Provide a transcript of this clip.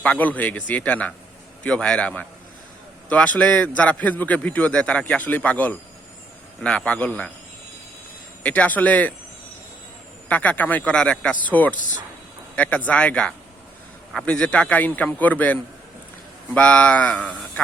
পাগল হয়ে গেছি, এটা না প্রিয় ভাইয়েরা আমার। তো আসলে যারা ফেসবুকে ভিডিও দেয় তারা কি আসলে পাগল? না, পাগল না। এটা আসলে টাকা কামাই করার একটা সোর্স, একটা জায়গা। আপনি যে টাকা ইনকাম করবেন বা।